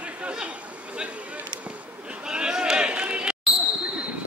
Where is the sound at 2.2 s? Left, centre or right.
Centre.